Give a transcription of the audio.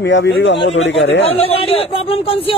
मियाँ बीवी को हम वो थोड़ी कह रहे हैं। गाड़ी में प्रॉब्लम कौन सी?